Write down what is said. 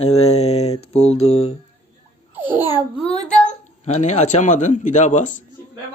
Evet, buldu. Ya buldum. Hani açamadın? Bir daha bas.